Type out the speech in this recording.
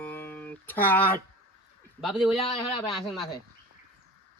ઠાઠ. બાપજી ઓલા હેડા આપણે આસન માથે.